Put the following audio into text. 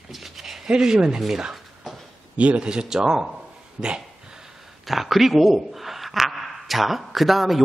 해주시면 됩니다. 이해가 되셨죠? 네. 자, 그리고 자, 그 다음에.